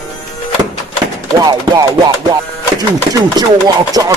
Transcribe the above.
Wow, wow, wow, wow. Chiu, chiu, chiu, wow, cha.